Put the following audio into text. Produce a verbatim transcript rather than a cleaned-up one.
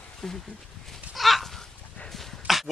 Ah!